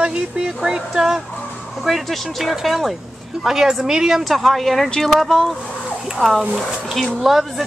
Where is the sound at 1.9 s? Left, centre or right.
Centre.